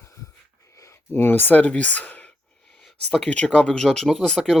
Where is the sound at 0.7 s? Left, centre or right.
Left.